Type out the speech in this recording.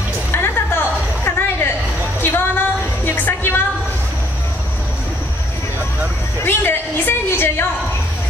あなたと叶える希望の行く先はウィング2024。